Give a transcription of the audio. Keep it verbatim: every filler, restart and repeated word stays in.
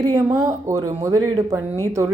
தைரியமாக ஒரு முதலீடு பண்ணி தொழில்.